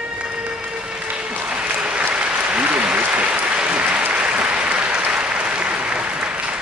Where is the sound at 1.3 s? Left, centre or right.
Right.